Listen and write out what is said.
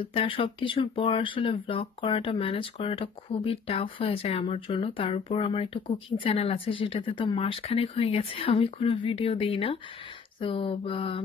তার সব কিছুর পর আসলে ভ্লগ করাটা, ম্যানেজ করাটা খুবই টাফ হয়ে যায় আমার জন্য। তার উপর আমার একটা কুকিং চ্যানেল আছে, সেটাতে তো মাসখানেক হয়ে গেছে আমি কোনো ভিডিও দিই না। তো।